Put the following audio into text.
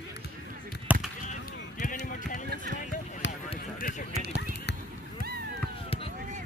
Do you have any more tournaments lined up or not?